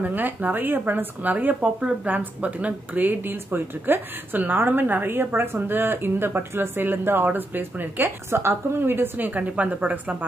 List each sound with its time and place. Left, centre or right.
0.0 s speech: right